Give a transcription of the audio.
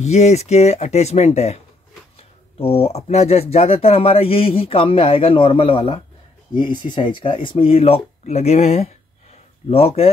ये इसके अटैचमेंट है, तो अपना ज़्यादातर हमारा यही ही काम में आएगा नॉर्मल वाला, ये इसी साइज का। इसमें ये लॉक लगे हुए हैं, लॉक है।